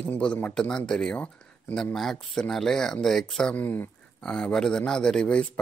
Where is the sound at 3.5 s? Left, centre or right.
Left.